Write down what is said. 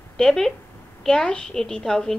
Debit cash 80,000.